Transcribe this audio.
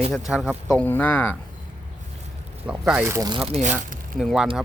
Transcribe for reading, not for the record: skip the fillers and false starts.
นี่ชัดๆครับตรงหน้า เล้าไก่ผมครับนี่ฮะ1 วันครับ